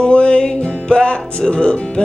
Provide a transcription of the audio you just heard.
Way back to the